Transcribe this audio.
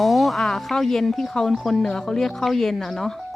ข้าวเย็นที่เขาคนเหนือเขาเรียกข้าวเย็นอะเนาะ